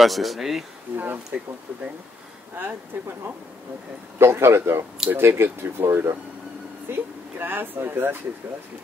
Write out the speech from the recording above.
Gracias. Lady, you want to take one for Dana? I take one home. Okay. Don't cut it though. They take it to Florida. Sí, gracias. Oh, gracias, gracias.